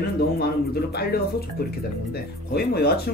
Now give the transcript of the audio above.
너무 많은 물들을 빨려서 좋고 이렇게 되는 건데 거의 뭐 여자친구.